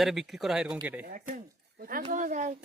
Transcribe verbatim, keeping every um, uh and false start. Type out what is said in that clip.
বিক্রি করা হয় এরকম কেটে?